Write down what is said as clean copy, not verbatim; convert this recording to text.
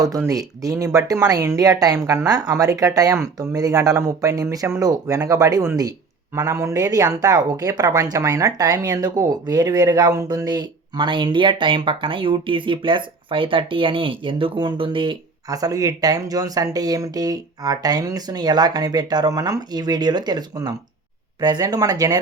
అవుతుంది. దీన్ని బట్టి మన ఇండియా టైం కన్నా అమెరికా టైం 9 గంటల 30 నిమిషములు వెనకబడి ఉంది. మనం ఉండేది అంతా ఒకే ప్రపంచమైన టైం ఎందుకు వేరువేరుగా ఉంటుంది? మన ఇండియా టైం పక్కన UTC+5:30 అని ఎందుకు ఉంటుంది? అసలు ఈ టైం జోన్స్ అంటే ఏమిటి? ఆ టైమింగ్స్ను ఎలా కనిపెట్టారో మనం ఈ వీడియోలో తెలుసుకుందాం. ప్రజెంట్ మన.